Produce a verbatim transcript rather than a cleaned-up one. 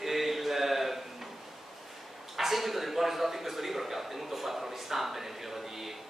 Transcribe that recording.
Il, a seguito del buon risultato di questo libro, che ha ottenuto quattro ristampe nel giro di